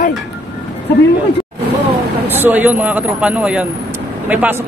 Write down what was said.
Ay, sabihin mo kay So ayun mga katropa no, ayan. May pasok.